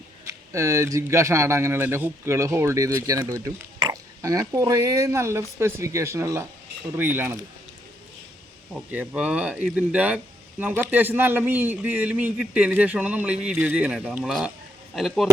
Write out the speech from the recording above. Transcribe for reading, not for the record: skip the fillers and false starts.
Giga ഷാഡ അങ്ങനെയുള്ളതിന്റെ ഹുക്കുകൾ hold ചെയ്ത് വെക്കാനായിട്ട് പറ്റും. അങ്ങനെ കുറേ നല്ല സ്പെസിഫിക്കേഷനുള്ള ഒരു റീലാണിത്. ഓക്കെ, അപ്പോൾ ഇതിന്റെ നമുക്ക് അത്യാവശ്യം നല്ല രീതിയിൽ മീൻ കിട്ടിയതിന് ശേഷമാണ് നമ്മൾ ഈ വീഡിയോ ചെയ്യാനായിട്ട്. നമ്മൾ അതിൽ കുറച്ച്.